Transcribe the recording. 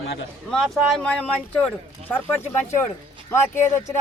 మా సాయి మంచోడు, సర్పంచ్ మంచోడు. మాకేదొచ్చినా.